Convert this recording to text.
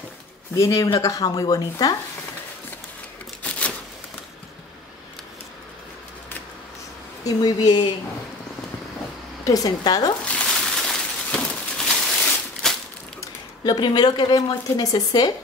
Viene en una caja muy bonita y muy bien presentado. Lo primero que vemos es este neceser.